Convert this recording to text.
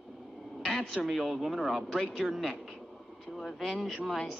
Answer me, old woman, or I'll break your neck. To avenge my